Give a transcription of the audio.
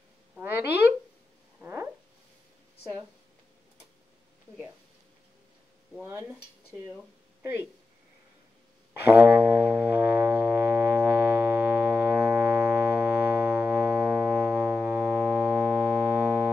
Ready? Huh? So, here we go. 1, 2, 3.